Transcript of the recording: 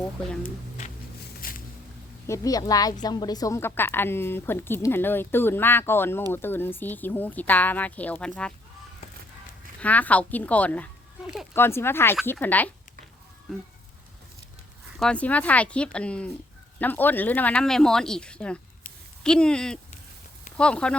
คือหยัง เฮ็ดเวียกหลายจังบ่ได้สมกับกะอันเพิ่นกินหั่นเลย ตื่นมาก่อนหมู่ ตื่นสีขี้หูขี้ตามาแขวพันพัด หาข้าวกินก่อนล่ะ ก่อนสิมาถ่ายคลิปหั่นได๋ ก่อนสิมาถ่ายคลิปอันน้ำอ้นหรือน้ำแม่มอนอีก กินพร้อมเขา